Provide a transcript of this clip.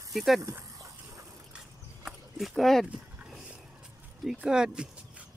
Ikad. Ikad. Ikad.